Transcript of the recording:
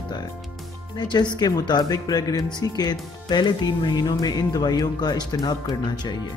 है। NHS के मुताबिक प्रेगनेंसी के पहले 3 महीनों में इन दवाइयों का इज्तनाब करना चाहिए।